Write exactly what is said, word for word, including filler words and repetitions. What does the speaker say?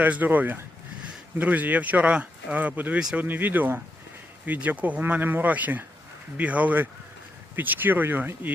Здоров'я. Друзі, я вчора е, подивився одне відео, від якого в мене мурахи бігали під шкірою. І